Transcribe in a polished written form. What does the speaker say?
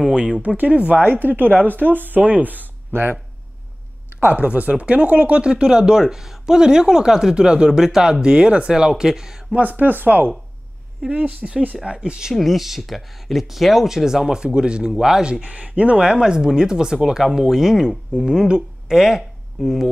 Moinho? Porque ele vai triturar os teus sonhos, né? Ah, professor, por que não colocou triturador? Poderia colocar triturador, britadeira, sei lá o quê. Mas, pessoal, isso é estilística. Ele quer utilizar uma figura de linguagem e não é mais bonito você colocar moinho, o mundo é um